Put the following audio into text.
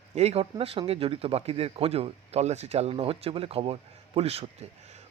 এই ঘটনার সঙ্গে জড়িত বাকিদের খোঁজেও তল্লাশি চালানো হচ্ছে বলে খবর পুলিশ সূত্রে।